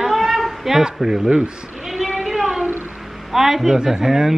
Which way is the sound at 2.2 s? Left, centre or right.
Centre.